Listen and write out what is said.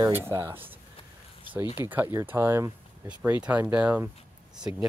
Very fast. So you could cut your time, your spray time down significantly.